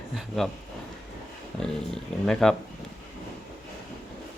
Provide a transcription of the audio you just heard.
ครับ นี่เห็นไหมครับ